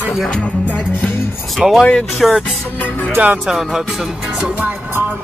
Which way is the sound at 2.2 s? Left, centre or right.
Centre.